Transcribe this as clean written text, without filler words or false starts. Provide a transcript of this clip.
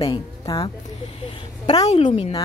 Tá? Pra iluminar,